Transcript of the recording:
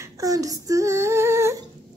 Understood.